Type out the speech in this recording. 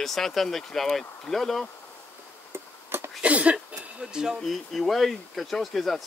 Des centaines de kilomètres. Puis là, ils voient quelque chose qui les attire.